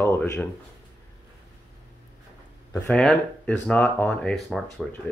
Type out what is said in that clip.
Television. The fan is not on a smart switch. It